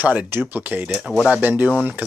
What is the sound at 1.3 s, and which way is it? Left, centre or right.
Speech, right.